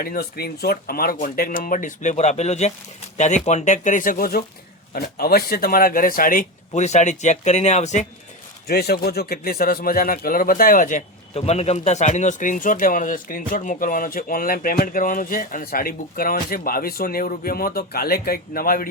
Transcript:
સાડીનો screenshot અમારો contact number display પર આપેલો છે, ત્યાંથી કોન્ટેક્ટ કરી શકો છો અને અવશ્ય તમારા ઘરે સાડી, પૂરી સાડી ચેક કરીને આવશે. જોઈ શકો છો કેટલી સરસ મજાના કલર બતાવ્યા છે. તો મનગમતા સાડીનો સ્ક્રીનશોટ લેવાનો છે, સ્ક્રીનશોટ મોકલવાનો છે, ઓનલાઈન પેમેન્ટ કરવાનું છે અને સાડી બુક કરવાની છે 2290 રૂપિયામાં. તો કાલે કંઈક નવા વિડીયો.